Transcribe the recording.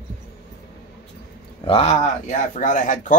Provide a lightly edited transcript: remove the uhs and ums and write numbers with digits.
Ah, yeah, I forgot I had